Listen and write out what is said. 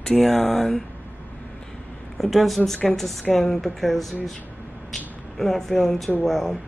Dion. We're doing some skin to skin because he's not feeling too well.